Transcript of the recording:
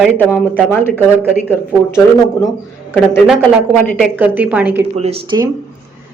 તમામ મુદ્દામાલ રિકવર કરી ઘરફોડ ચોરીનો ગુનો ગણતરીના કલાકોમાં ડિટેક્ટ કરતી પાણીગેટ પોલીસ ટીમ.